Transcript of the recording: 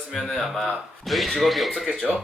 아마 저희 직업이 없었겠죠.